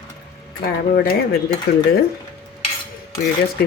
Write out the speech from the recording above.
Crab ഇവിടെ വെന്തിട്ടുണ്ട്. Video skip.